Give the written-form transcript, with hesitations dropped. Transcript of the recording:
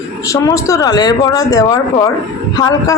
সমস্ত ডালের বড়া দেওয়ার পর হালকা।